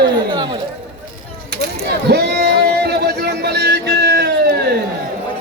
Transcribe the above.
बोल बजरंग बली की.